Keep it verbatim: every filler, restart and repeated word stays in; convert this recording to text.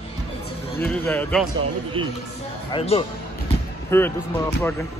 Get his ass dunked on. Look at these. Hey, look. Here at this motherfucker.